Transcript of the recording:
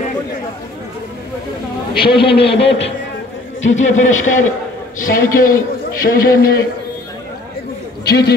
সৌজন্যে অ্যাবট। তৃতীয় পুরস্কার সাইকেল সৌজন্যে জিতি।